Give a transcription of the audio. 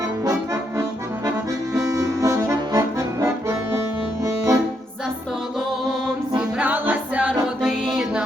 За столом зібралася родина.